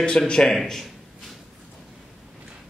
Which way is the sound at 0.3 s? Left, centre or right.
Centre.